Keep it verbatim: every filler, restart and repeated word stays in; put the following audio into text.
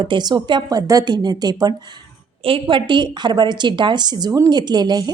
ते सोप्या पद्धतीने ते पण. एक वाटी हरभऱ्याची डाळ शिजवून घेतलेली आहे.